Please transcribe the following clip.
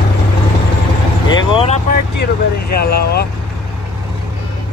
Chegou na partida o berinjelão, ó.